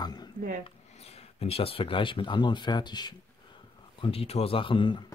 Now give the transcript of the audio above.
Nee. Wenn ich das vergleiche mit anderen Fertig-Konditorsachen,